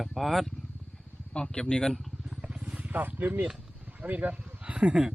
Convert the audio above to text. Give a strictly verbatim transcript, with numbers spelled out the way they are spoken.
ปาด เอาเก็บนี่กัน อ้าวลืมมีดเอามีดกัน